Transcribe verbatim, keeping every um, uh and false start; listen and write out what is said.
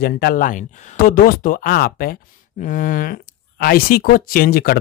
Line, तो दोस्तों आप आईसी को चेंज कर।